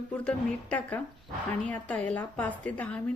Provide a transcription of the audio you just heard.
पुरतं मीठ टाका आणि आता याला 5 ते 10 मिनिट.